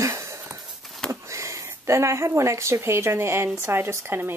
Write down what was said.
Then I had one extra page on the end, so I just kind of made